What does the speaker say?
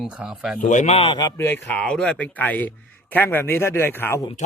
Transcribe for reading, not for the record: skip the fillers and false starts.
ขาแฟน สวยมากครับ เดือยขาวด้วยเป็นไก่แข้งแบบนี้ถ้าเดือยขาวผมชอบ